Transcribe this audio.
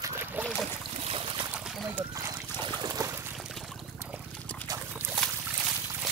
Oh my God.